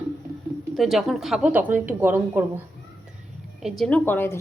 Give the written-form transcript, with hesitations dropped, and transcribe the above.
তো যখন খাবো তখন একটু গরম করব, এর জন্য কড়াই।